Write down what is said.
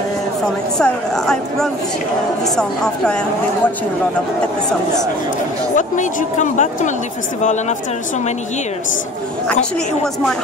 from it. So I wrote the song after I had been watching a lot of episodes. What made you come back to Melodifestivalen after so many years? Actually, it was my